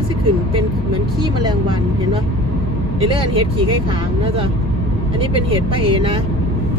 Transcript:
สิขึ้นเป็นเหมือนขี้แมลงวัน เห็นปะ เอเลื่อนเห็ดขี้ไก่ขางนะจ๊ะ อันนี้เป็นเห็ดป้าเอนะ